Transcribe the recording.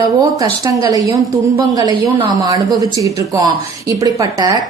எவ்வளவோ கஷ்டங்களையும் துன்பங்களையும் நாம அனுபவிச்சுக்கிட்டு இருக்கோம். இப்படிப்பட்ட